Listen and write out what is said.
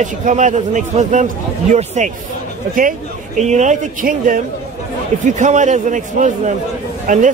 If you come out as an ex-Muslim, you're safe. Okay? In United Kingdom, if you come out as an ex-Muslim, unless